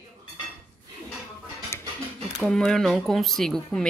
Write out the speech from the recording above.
E como eu não consigo comer